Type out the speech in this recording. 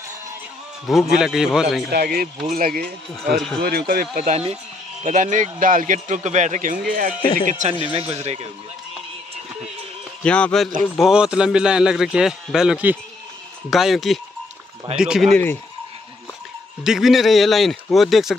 भूख भी लग गई बहुत भयंकर। आ गई, भूख लगी और गोरियों का भी पता नहीं डाल के टुक बैठ रखे होंगे या किसी के छन्ने में गुजरे के होंगे। यहाँ पर बहुत लंबी लाइन लग रखी है बैलों की, गायों की, दिख भी नहीं रही, दिख भी नहीं रही है लाइन, वो देख सकते।